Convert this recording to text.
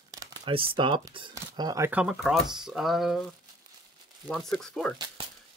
I stopped, I come across 164.